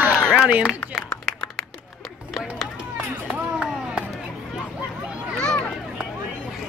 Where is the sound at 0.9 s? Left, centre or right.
Centre.